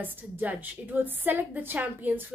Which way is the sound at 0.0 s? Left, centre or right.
Right.